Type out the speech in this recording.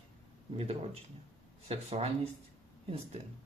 Відродження, сексуальність, інстинкт.